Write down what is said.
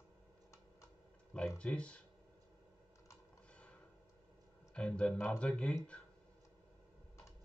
like this, and another gate.